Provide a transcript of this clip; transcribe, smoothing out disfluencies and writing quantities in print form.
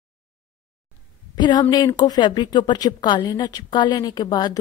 फिर हमने इनको फैब्रिक के ऊपर चिपका लेना। चिपका लेने के बाद।